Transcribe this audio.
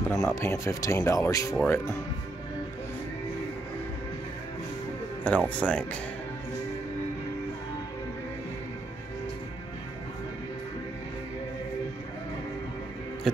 But I'm not paying $15 for it. I don't think. It